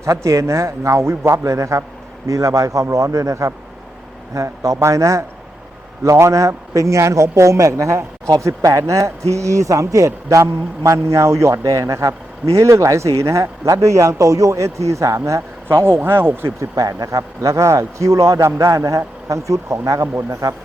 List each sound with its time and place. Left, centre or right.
0.0 s speech: right
16.6 s speech: right